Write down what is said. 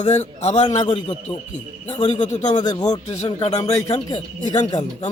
আমাদের আবার নাগরিকত্ব কি? নাগরিকত্ব তো আমাদের vote, ration card, আমরা এখানকার লোক।